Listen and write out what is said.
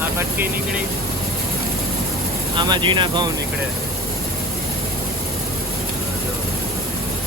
આ કટકી નીકળી, આમાં ઝીણા ઘઉં નીકળે.